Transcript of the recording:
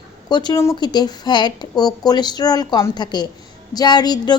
কচুরমুখীতে fat ও cholesterol কম থাকে, যা হৃদরোগ।